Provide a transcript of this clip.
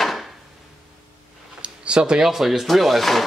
Something else I just realized real